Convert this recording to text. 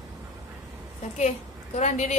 Okey, turun diri.